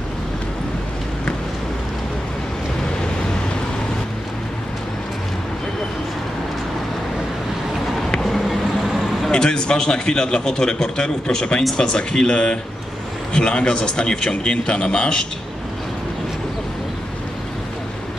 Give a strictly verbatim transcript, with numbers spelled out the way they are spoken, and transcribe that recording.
I to jest ważna chwila dla fotoreporterów. Proszę Państwa, za chwilę flaga zostanie wciągnięta na maszt.